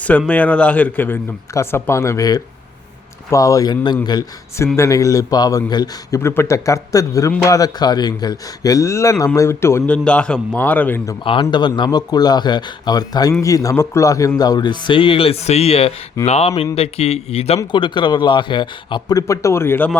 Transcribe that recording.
செம்மையானதாக இருக்க வேண்டும். கசப்பான வேர், பாவ எண்ணங்கள், சிந்தனைகளிலே பாவங்கள், இப்படிப்பட்ட கர்த்தர் விரும்பாத காரியங்கள் எல்லாம் நம்மளை விட்டு ஒன்றொன்றாக மாற வேண்டும். ஆண்டவர் நமக்குள்ளாக அவர் தங்கி நமக்குள்ளாக இருந்து அவருடைய செய்கைகளை செய்ய நாம் இன்றைக்கு இடம் கொடுக்கிறவர்களாக, அப்படிப்பட்ட ஒரு இடமாக.